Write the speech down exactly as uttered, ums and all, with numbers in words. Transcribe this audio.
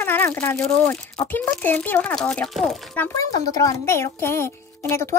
하나랑 그다음 요런 어, 핀 버튼 삐로 하나 넣어드렸고, 그다음 포용점도 들어가는데 이렇게 얘네도 도안.